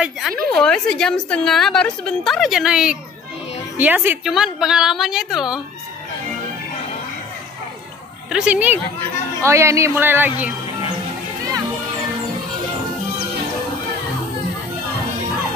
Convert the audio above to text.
Anu, woi, sejam setengah baru sebentar aja naik. Iya sih, cuman pengalamannya itu loh. Terus ini, oh ya ini mulai lagi.